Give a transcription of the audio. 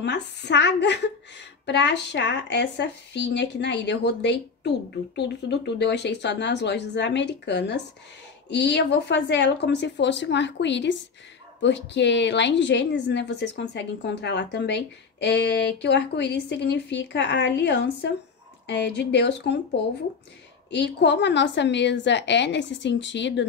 Uma saga pra achar essa Fini aqui na ilha. Eu rodei tudo, tudo, tudo, tudo. Eu achei só nas lojas americanas. E eu vou fazer ela como se fosse um arco-íris, porque lá em Gênesis, né, vocês conseguem encontrar lá também, que o arco-íris significa a aliança de Deus com o povo. E como a nossa mesa é nesse sentido,